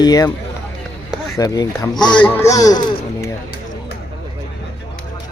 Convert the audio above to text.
ครับ เสิร์ฟเองทำเองครับวันนี้ครับ